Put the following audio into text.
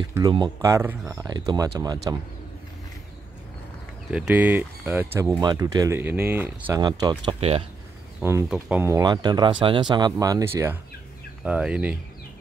Belum mekar, nah, itu macam-macam. Jadi jambu madu deli ini sangat cocok ya untuk pemula dan rasanya sangat manis ya. Ini.